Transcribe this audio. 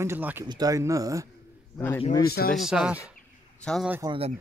Sounded like it was down there, and then it moved to this side. Sounds like one of them.